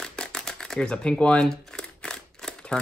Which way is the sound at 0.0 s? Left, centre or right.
Centre.